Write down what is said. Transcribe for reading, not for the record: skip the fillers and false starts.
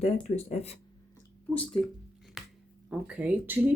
D, tu jest F. Pusty. Ok, czyli